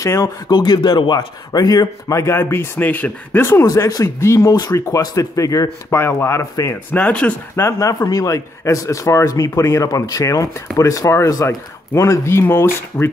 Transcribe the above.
Channel. Go give that a watch. Right here, my guy Beast Nation. This one was actually the most requested figure by a lot of fans. Not just, not for me, like, as far as me putting it up on the channel, but as far as like one of the most